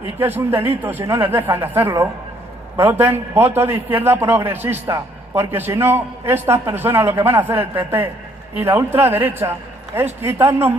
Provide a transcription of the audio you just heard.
Y que es un delito si no les dejan de hacerlo. Voten voto de izquierda progresista, porque si no, estas personas lo que van a hacer el PP y la ultraderecha es quitarnos.